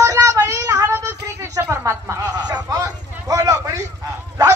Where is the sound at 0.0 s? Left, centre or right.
Right.